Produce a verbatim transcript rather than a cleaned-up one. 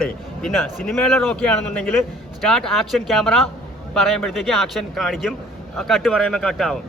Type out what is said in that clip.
പിന്നെ സിനിമയിലെ റോക്കി ആണെന്നുണ്ടെങ്കിൽ start action camera പറയുമ്പോഴത്തേക്ക് ആക്ഷൻ കാണിക്കും, കട്ട് പറയുമ്പോൾ കട്ടാവും.